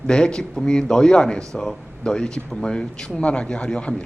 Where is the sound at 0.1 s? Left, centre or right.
Centre.